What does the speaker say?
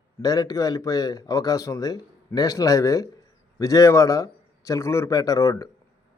డైరెక్ట్గా వెళ్ళిపోయే అవకాశం ఉంది. National highway Vijayawada Chilakaluripet road.